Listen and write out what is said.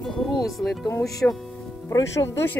Вгрузли, тому що пройшов дощ.